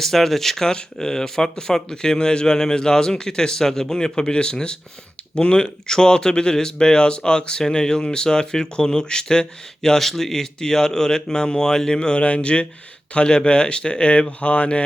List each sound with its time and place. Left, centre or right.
0.0 s speech: centre; by 14.8 s left